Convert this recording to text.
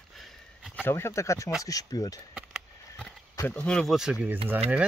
Ich glaube, ich habe da gerade schon was gespürt. Könnte auch nur eine Wurzel gewesen sein. Wir werden